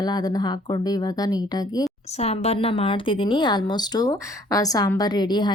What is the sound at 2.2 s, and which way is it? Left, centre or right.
Speech, left.